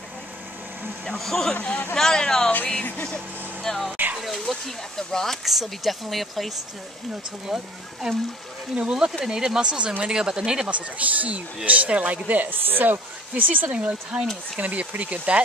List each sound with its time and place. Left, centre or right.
1.0 s speech: centre
3.6 s speech: centre
10.7 s speech: right
13.7 s speech: right